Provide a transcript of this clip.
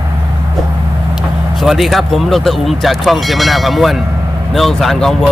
สวัสดีครับผมดรอุงจากช่องเสวนาพามวนในองศารของ